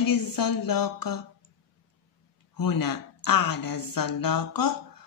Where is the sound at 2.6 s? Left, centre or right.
Left.